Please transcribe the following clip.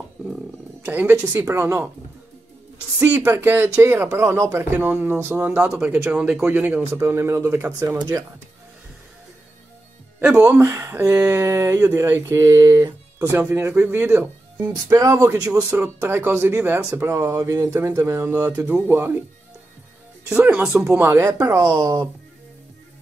Cioè, invece sì, però no. Sì, perché c'era, però no, perché non sono andato, perché c'erano dei coglioni che non sapevano nemmeno dove cazzo erano girati. E boom, e io direi che possiamo finire qui il video. Speravo che ci fossero tre cose diverse, però evidentemente me ne hanno date due uguali. Ci sono rimasto un po' male, però.